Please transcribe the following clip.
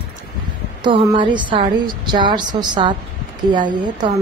तो हमारी साड़ी 407 की आई है, तो हम।